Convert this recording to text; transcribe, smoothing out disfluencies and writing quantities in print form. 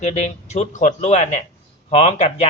คือดึงชุดขดลวดเนี่ยพร้อมกับย